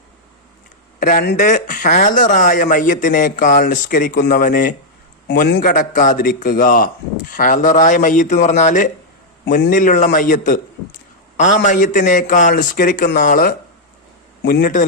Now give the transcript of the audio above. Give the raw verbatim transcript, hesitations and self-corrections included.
രണ്ട്, ഹാളിറായ മയ്യത്തിനേക്കാൾ നിസ്കരിക്കുന്നവന് മുൻകടക്കാതിരിക്കുക. ഹാളിറായ മയ്യത്ത് എന്ന് പറഞ്ഞാൽ മുന്നിലുള്ള മയ്യത്ത്, ആ മയ്യത്തിനേക്കാൾ നിസ്കരിക്കുന്ന ആള് മുന്നിട്ട്.